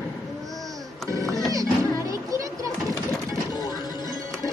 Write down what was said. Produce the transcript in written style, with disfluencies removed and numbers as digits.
あれキラキラして。